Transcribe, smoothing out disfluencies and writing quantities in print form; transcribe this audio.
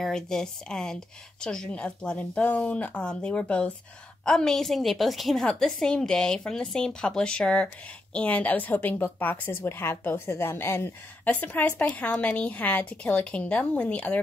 This and Children of Blood and Bone. They were both amazing. They both came out the same day from the same publisher, and I was hoping BookBoxes would have both of them. And I was surprised by how many had To Kill a Kingdom when the other